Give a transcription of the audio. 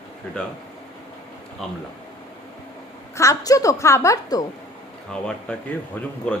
সেটা আমলা। খাচ্ছ তো, খাবার তো। খাবারটাকে হজম করার।